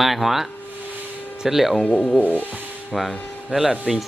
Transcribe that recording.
Mai hóa, chất liệu gỗ gụ và rất là tinh.